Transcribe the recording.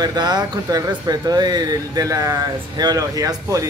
Verdad, con todo el respeto de las geologías políticas.